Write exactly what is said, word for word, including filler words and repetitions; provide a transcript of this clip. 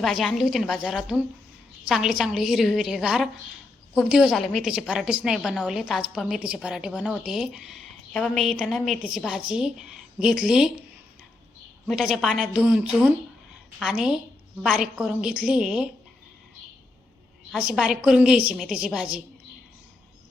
भाजी आणली होती ना बाजारातून, चांगली चांगली हिरवी हिरवीगार. खूप दिवस झाले मेथीचे पराठेच नाही बनवले, तर आज पण मेथीचे पराठे बनवते. तेव्हा मी इथं ना मेथीची भाजी घेतली, मिठाच्या पाण्यात धुवून चुवून आणि बारीक करून घेतली. अशी बारीक करून घ्यायची मेथीची भाजी.